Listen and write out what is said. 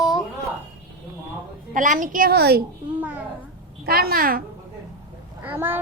তাহলে আমি কে হই? মা। কার মা? আমার।